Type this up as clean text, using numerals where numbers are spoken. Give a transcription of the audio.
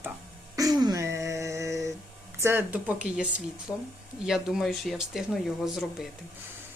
Так. Це допоки є світло. Я думаю, що я встигну його зробити.